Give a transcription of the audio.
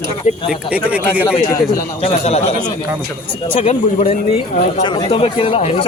एक एक एक एक एक. छगन भुजबळ यांनी वक्तव्य केलेलं आहे.